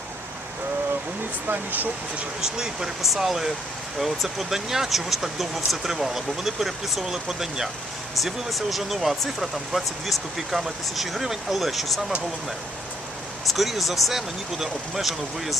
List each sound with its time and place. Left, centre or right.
1.5 s speech: right
2.4 s speech: centre
8.2 s speech: centre
13.5 s speech: centre